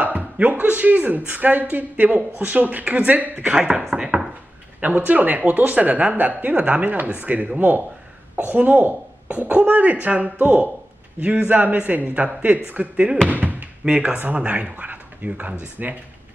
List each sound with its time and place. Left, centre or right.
0.0 s speech: right
3.4 s speech: centre
3.9 s a sound: centre
4.7 s speech: right
13.3 s a sound: right
13.8 s speech: right